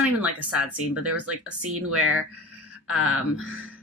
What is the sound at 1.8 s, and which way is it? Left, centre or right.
Speech, right.